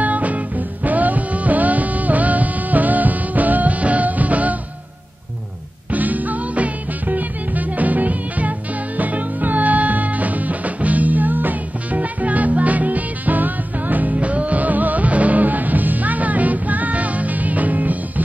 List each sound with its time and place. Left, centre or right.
0.0 s music: right
5.9 s music: right